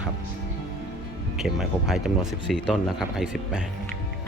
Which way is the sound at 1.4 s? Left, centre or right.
Centre.